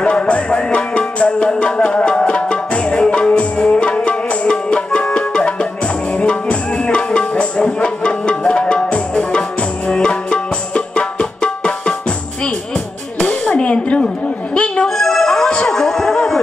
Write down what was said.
ಬಳ್ಳಿ ಕಲ್ಲಂತೆ ಕಣ್ಣೀರಿಗಿಲ್ಲಿ ಬೆಲೆಯಿಲ್ಲಂತೆ. ಶ್ರೀ, ಈ ಮನೆ ಅಂತರೂ ಇನ್ನು ಆಶಾ ಗೋಪುರವಾಗೋಯ್ತು.